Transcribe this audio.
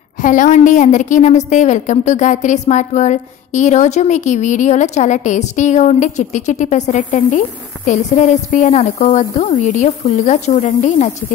Hello అండి, అందరికీ నమస్తే. Welcome to Gayatri smart world. ఈరోజు మీకు ఈ వీడియోలో చాలా టేస్టీగా ఉండే చిట్టి చిట్టి పెసరట్టు అండి. తెలిసిన రెసిపీ అని అనుకోవద్దు, వీడియో ఫుల్గా చూడండి. నచ్చితే